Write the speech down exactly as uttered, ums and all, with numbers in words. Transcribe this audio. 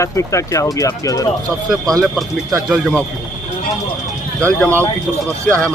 प्राथमिकता क्या होगी आपकी? अगर सबसे पहले प्राथमिकता जल जमाव की होगी। जल जमाव की जो समस्या है।